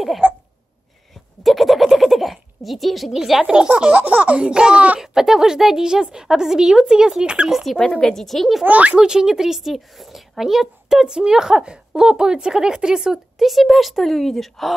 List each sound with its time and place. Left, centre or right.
0.2 s a sound: right
1.4 s a sound: centre
3.7 s speech: right
5.0 s a woman's voice: centre
8.0 s a woman's voice: centre
8.6 s a child's voice: right
8.9 s a woman's voice: centre